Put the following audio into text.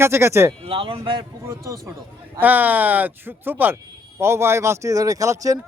কাছে কাছে। লালন ভাইয়ের পুকুর চেয়েও ছোট। হ্যাঁ, সুপার। বাবু ভাই মাছটি ধরে খেলাচ্ছেন।